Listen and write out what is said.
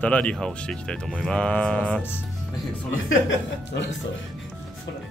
たらリハをしていきたいと思います。そらそう。